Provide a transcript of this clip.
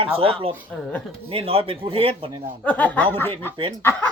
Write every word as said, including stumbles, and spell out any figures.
ศพรถ เออ นี่น้อยเป็นผู้เทศบ่นี่นะหมอผู้เทศมีเป็น